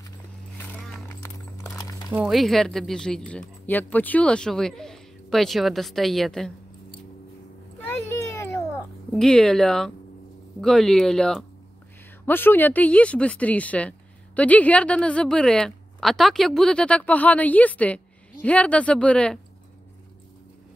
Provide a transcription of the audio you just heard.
О, і Герда біжить вже. Як почула, що ви печиво достаєте. Геля. Галеля. Машуня, ти їж швидше, тоді Герда не забере. А так, як будете так погано їсти, Герда забере.